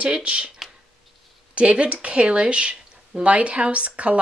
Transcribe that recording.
Vintage David Kalish Lighthouse.